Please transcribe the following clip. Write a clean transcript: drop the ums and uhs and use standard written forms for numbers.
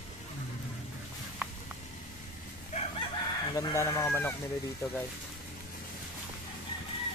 Ang ganda ng mga manok nila dito, guys.